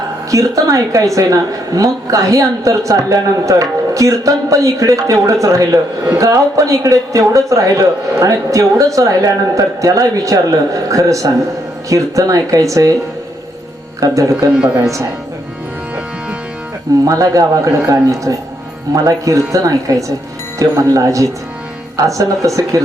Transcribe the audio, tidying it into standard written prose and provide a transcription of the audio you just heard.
कीर्तन ऐकायचंय ना? मग काही अंतर चालल्यानंतर कीर्तन पण इकडे तेवढंच राहिलं, गाव पण इकडे तेवढंच राहिलं. आणि तेवढंच राहिल्यानंतर त्याला विचारलं, खरं सांग, कीर्तन ऐकायचंय का धडकन बघायचं आहे? मला गावाकडे का नेतोय? मला कीर्तन ऐकायचंय. ते म्हणलं, अजित, असं ना तसं कीर्तन.